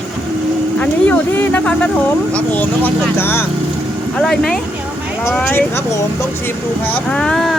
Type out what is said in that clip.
อันนี้อยู่ที่นครปฐม ครับผมนครปฐมจ้า อร่อยไหม ต้องชิมครับผมต้องชิมดูครับ อ่า